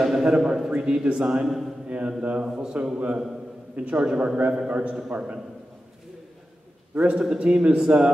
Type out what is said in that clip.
The head of our 3D design and also in charge of our graphic arts department. The rest of the team is